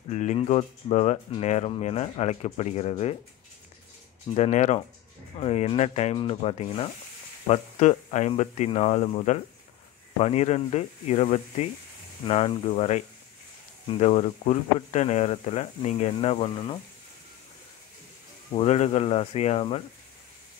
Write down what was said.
லிங்கோத்பவ நேரம் என அழைக்கப்படுகிறது. இந்த நேரம் என்ன டைம்னு பார்த்தீங்கன்னா 10:54 முதல் 12:24 வரை. இந்த ஒரு குறிப்பிட்ட நேரத்தில் நீங்கள் என்ன பண்ணணும், உதடுகள் அசையாமல்.